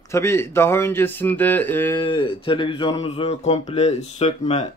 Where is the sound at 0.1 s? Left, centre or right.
Centre.